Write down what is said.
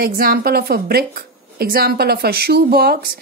Example of a brick, example of a shoe box.